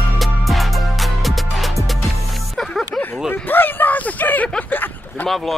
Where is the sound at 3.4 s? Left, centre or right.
Left.